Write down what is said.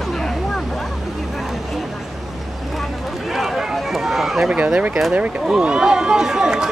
Come on, come on. There we go, there we go, there we go. Ooh.